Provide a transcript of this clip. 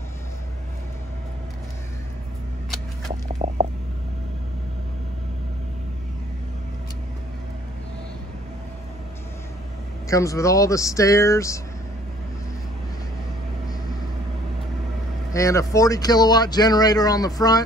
Comes with all the stairs and a 40 kilowatt generator on the front.